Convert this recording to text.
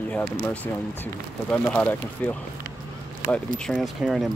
You have the mercy on you too, because I know how that can feel. I like to be transparent and